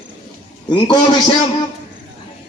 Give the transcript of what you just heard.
ఇంకో విషయం.